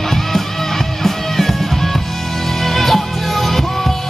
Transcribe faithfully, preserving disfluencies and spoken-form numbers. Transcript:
Don't you cry.